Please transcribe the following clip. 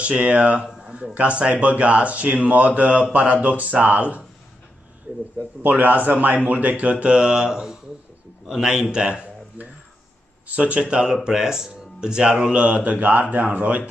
Și ca să aibă gaz și în mod paradoxal poluează mai mult decât înainte. Societal Press, ziarul The Guardian, Reuters.